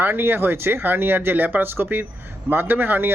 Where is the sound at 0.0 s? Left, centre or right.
Right.